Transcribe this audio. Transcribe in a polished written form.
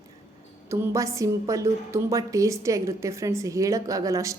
ತುಂಬ ಸಿಂಪಲ್ಲು, ತುಂಬ ಟೇಸ್ಟಿಯಾಗಿರುತ್ತೆ ಫ್ರೆಂಡ್ಸ್, ಹೇಳೋಕ್ಕಾಗಲ್ಲ. ಅಷ್ಟು.